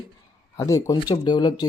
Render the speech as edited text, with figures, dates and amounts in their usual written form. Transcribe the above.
అదే కొంచెం డెవలప్.